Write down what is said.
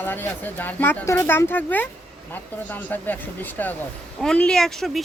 কালারই আছে, যার যেটা মাত্র দাম থাকবে? মাত্র দাম থাকবে 120 টাকা গজ। অনলি 120।